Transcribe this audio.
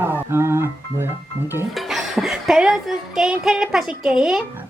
아, 뭐야? 뭔 게임? 밸런스 게임, 텔레파시 게임. 아,